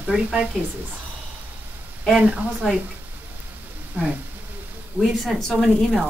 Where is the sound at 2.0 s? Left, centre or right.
Centre.